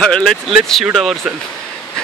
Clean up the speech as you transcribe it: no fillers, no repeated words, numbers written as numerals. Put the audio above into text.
Let's shoot ourselves.